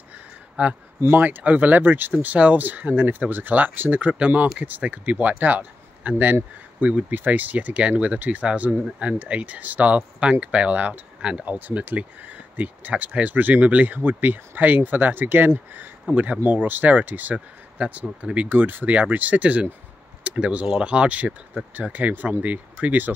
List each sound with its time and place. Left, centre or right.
0.6 s speech: right
4.0 s speech: right
7.1 s speech: right; by 11.4 s centre
11.4 s speech: right